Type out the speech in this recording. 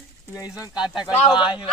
तू ऐसन काथा कह।